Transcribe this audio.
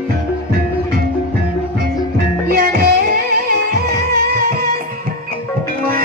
Ya.